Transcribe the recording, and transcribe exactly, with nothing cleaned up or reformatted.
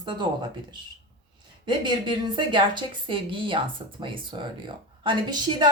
Da olabilir. Ve birbirinize gerçek sevgiyi yansıtmayı söylüyor. Hani bir şeyler